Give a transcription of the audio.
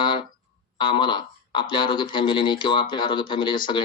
आम्हाला आपल्या आरोग्य फॅमिलीने किंवा आपल्या आरोग्य फॅमिलीच्या सगळ्या.